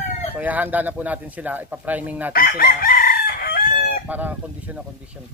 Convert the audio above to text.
So ihahanda na po natin sila, ipapriming natin sila. So para kondisyon na kondisyon.